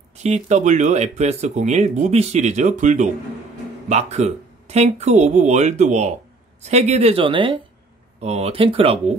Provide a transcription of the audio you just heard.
TWFS01 무비 시리즈 불독 마크 탱크 오브 월드 워 세계대전의 탱크라고.